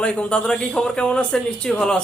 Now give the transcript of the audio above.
আলাইকুম দাদারা, কি খবর, কেমন আছেন? নিশ্চয়ই ভালো।